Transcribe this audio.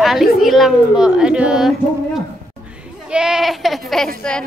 Alis hilang, Bo. Aduh. Yeay, fashion.